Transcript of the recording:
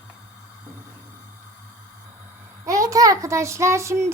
Evet arkadaşlar, şimdi.